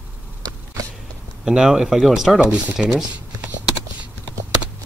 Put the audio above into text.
And now if I go and start all these containers,